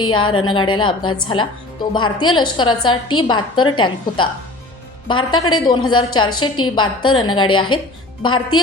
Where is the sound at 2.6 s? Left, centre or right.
Centre.